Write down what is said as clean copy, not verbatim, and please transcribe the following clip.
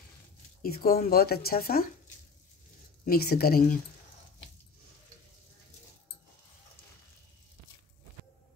इसको हम बहुत अच्छा सा मिक्स करेंगे।